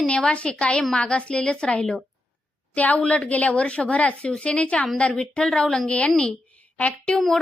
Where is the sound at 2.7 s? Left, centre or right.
Left; by 5.8 s centre.